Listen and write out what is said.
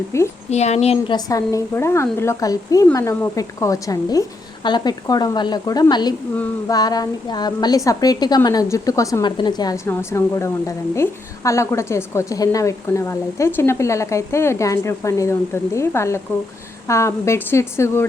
ఈ ఆనియన్ రసాన్ని కూడా అందులో కలిపి మనము పెట్టుకోవచ్చండి. అలా పెట్టుకోవడం వల్ల కూడా మళ్ళీ వారానికి మళ్ళీ సపరేట్గా మన జుట్టు కోసం మర్దన చేయాల్సిన అవసరం కూడా ఉండదండి. అలా కూడా చేసుకోవచ్చు. హెన్నా పెట్టుకునే వాళ్ళైతే, చిన్నపిల్లలకైతే డాండ్రఫ్ అనేది ఉంటుంది, వాళ్ళకు బెడ్షీట్స్ కూడా.